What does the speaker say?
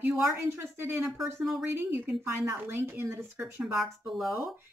If you are interested in a personal reading, you can find that link in the description box below.